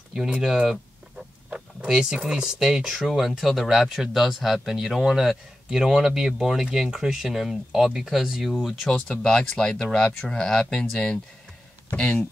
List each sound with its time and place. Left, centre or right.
0.1 s speech: centre
8.8 s speech: centre